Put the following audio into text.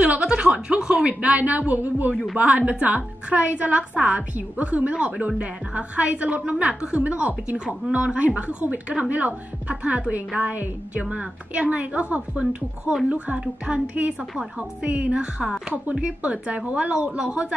คือเราก็จะถอนช่วงโควิดได้หน้าบวมก็บวมอยู่บ้านนะจ๊ะ ใครจะรักษาผิวก็คือไม่ต้องออกไปโดนแดดนะคะ ใครจะลดน้ำหนักก็คือไม่ต้องออกไปกินของข้างนอกนะคะ เห็นปะคือโควิดก็ทำให้เราพัฒนาตัวเองได้เยอะมาก ยังไงก็ขอบคุณทุกคนลูกค้าทุกท่านที่ support Hoxy นะคะ ขอบคุณที่เปิดใจเพราะว่าเราเข้าใจ